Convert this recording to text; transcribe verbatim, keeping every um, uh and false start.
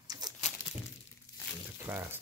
The plastic.